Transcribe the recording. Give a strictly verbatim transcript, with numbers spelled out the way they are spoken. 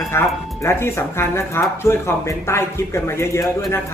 นะครับ และที่สำคัญนะครับช่วยคอมเมนต์ใต้คลิปกันมาเยอะๆด้วยนะ